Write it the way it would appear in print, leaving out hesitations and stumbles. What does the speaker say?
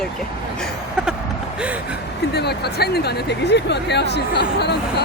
될게. 근데 막 다 차 있는 거 아니야? 대기실 막 대합실 다 사람들 다.